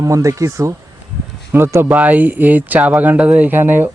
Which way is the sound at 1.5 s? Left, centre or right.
Right.